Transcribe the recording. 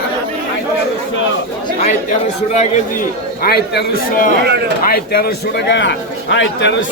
আয় 1300 টাকা কেজি, আয় 1300, আয় 1300 টাকা, আয় 1300।